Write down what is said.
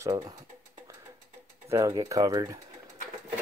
So that'll get covered.